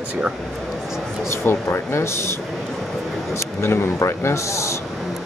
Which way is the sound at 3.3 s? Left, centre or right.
Left.